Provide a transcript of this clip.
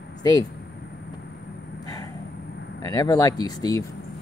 Steve. I never liked you, Steve.